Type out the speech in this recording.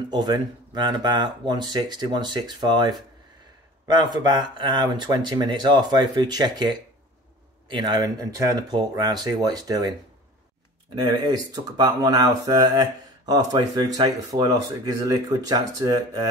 Oven, round about 160, 165. Round for about an hour and 20 minutes. Halfway through, check it, you know, and turn the pork round, see what it's doing. And there it is. Took about 1 hour 30. Halfway through, take the foil off so it gives the liquid chance to